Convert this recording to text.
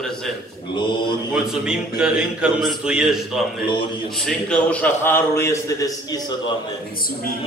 Prezent. Mulțumim că încă mântuiești, Doamne, și încă ușa Harului este deschisă, Doamne. Mulțumim.